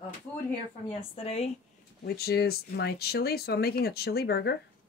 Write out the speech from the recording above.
Food here from yesterday, which is my chili. So I'm making a chili burger.